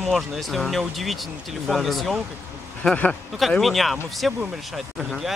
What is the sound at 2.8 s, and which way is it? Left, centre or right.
Speech, centre.